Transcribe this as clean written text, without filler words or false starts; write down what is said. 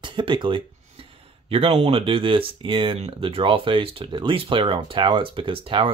Typically, you're going to want to do this in the draw phase to at least play around talents, because